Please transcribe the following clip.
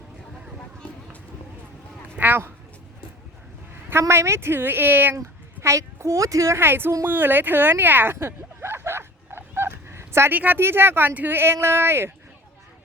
เอา ทำไมไม่ถือเอง ให้ครูถือให้ชูมือเลยเธอเนี่ย สวัสดีค่ะ teacher ก่อนถือเองเลย